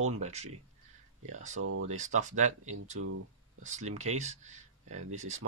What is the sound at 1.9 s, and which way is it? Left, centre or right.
Speech, right.